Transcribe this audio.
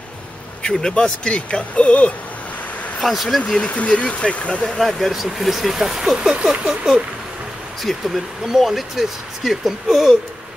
Kunde bara skrika ö. Fanns väl en del lite mer utvecklade raggare som kunde skrika ö, ö, ö, ö, ö. Skrek de, men vanligtvis skrek de ö.